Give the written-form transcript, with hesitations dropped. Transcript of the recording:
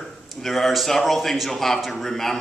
There are several things you'll have to remember.